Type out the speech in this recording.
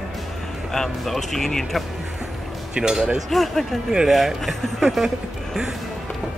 The Ulster Union Cup. Do you know what that is? I don't know.